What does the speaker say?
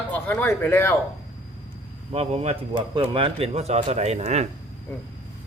ออกฮานอยไปแล้ว ว่าผมว่าสิบวกเพิ่มว่ามันเป็นพศเท่าใดนะ อืม